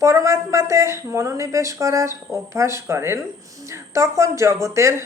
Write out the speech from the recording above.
পরমাত্মাতে মনোনিবেশ করার অভ্যাস করেন, তখন জগতের